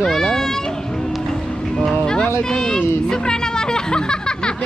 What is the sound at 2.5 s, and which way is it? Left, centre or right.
Speech, centre.